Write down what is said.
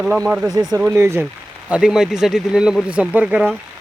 सल्ला, मार्गदर्शन, सर्व नियोजन. अधिक माहितीसाठी दिलेल्या नंबरवरती संपर्क करा.